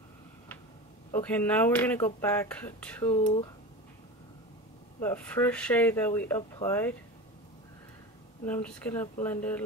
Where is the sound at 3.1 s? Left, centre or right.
Centre.